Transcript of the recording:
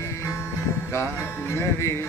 Gaten er.